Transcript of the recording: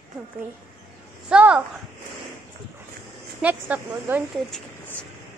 Okay. So, next up, we're going to chickens.